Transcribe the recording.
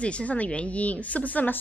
自己身上的原因，是不是这么？